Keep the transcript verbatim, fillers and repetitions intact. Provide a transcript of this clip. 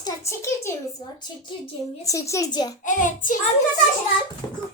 Çekirgemiz var. Çekirgemiz. Çekirge. Evet, çekirge. Arkadaşlar.